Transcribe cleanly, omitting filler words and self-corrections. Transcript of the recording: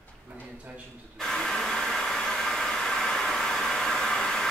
With the intention to deceive you.